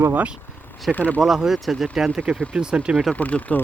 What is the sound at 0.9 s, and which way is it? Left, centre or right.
Speech, left.